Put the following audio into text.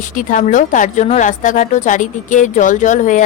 বৃষ্টি থামলো, তার জন্য রাস্তাঘাটও চারিদিকে জল জল হয়ে।